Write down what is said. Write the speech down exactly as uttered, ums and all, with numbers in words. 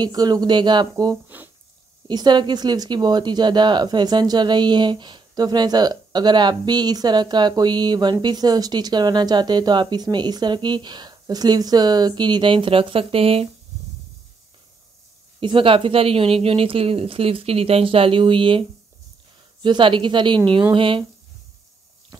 Look देगा आपको। इस तरह की स्लीव्स की बहुत ही ज़्यादा फैशन चल रही है। तो फ्रेंड्स, अगर आप भी इस तरह का कोई one piece stitch करवाना चाहते हैं तो आप इसमें इस तरह की स्लीव्स की डिज़ाइन रख सकते हैं। इसमें काफ़ी सारी unique unique sleeves की डिज़ाइन डाली हुई है जो सारी की सारी न्यू है।